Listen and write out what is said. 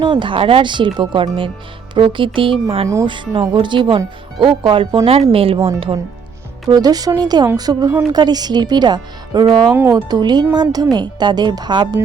ধারার শিল্পকর্মের, প্রকৃতি, মানুষ, নগরজীবন ও কল্পনার মেলবন্ধন। প্রদর্শনীতে অংশগ্রহণকারী শিল্পীরা রং ও তুলির মাধ্যমে তাদের ভাবনা।